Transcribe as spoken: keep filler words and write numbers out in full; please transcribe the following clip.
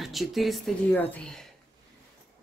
четыреста девятый.